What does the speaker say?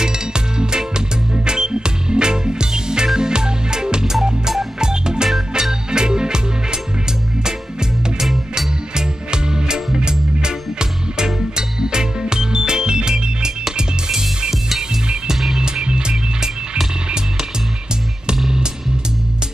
(no speech)